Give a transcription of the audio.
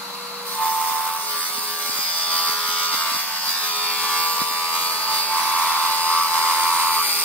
(no speech)